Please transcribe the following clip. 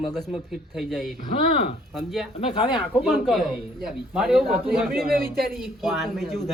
મગજમાં ફિટ થઈ જાય એ. હા. સમજ્યા? તમે ખાલી આંખો બંધ કરો. મારે એવું બધું એમની મેં વિચારી. તો આર્મી કેવું?